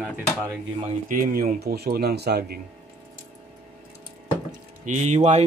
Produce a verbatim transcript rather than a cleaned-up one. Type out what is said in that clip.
Natin para hindi mangitim yung puso ng saging. Iiwain.